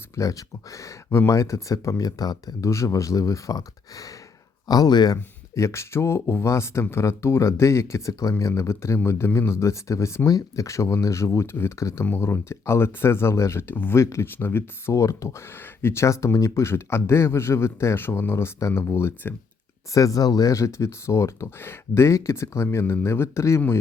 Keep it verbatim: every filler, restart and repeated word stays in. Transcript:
Сплячку. Ви маєте це пам'ятати. Дуже важливий факт. Але якщо у вас температура, деякі цикламени витримують до мінус двадцяти восьми, якщо вони живуть у відкритому ґрунті, але це залежить виключно від сорту. І часто мені пишуть, а де ви живете, що воно росте на вулиці? Це залежить від сорту. Деякі цикламени не витримують.